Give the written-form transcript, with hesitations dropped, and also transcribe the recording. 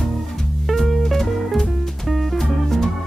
(no speech)